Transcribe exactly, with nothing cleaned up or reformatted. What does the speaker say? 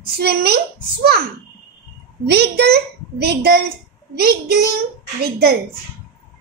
Swimming, swum. Wiggle, wiggled, wiggling, wiggled.